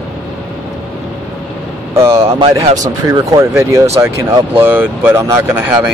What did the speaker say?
I might have some pre-recorded videos I can upload, but I'm not going to have